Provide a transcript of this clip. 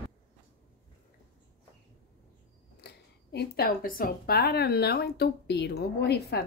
Então, pessoal, para não entupir um borrifador,